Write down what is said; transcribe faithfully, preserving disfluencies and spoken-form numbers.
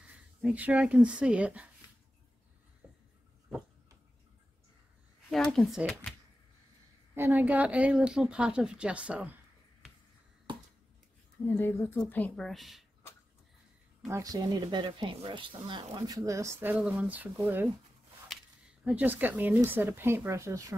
Make sure I can see it. Yeah, I can see it. And I got a little pot of gesso and a little paintbrush. Actually, I need a better paintbrush than that one for this. That other one's for glue. I just got me a new set of paintbrushes from